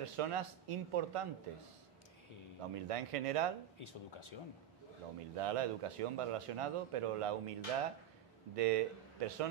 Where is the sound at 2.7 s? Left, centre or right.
Right.